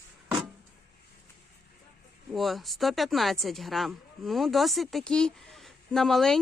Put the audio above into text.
О, 115 грам. Ну, досить такий на маленький.